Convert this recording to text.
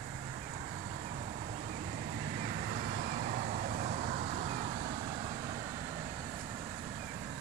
(no speech)